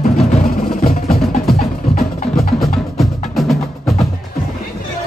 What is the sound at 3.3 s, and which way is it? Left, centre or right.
Music, centre.